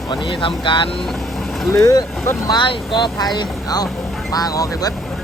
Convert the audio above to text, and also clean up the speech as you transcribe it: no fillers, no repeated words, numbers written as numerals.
วันนี้ทำการ รื้อต้นไม้กอไผ่เอามาออกให้เบิด